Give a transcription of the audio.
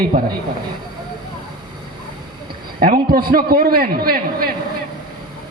পারেন এবং প্রশ্ন করবেন।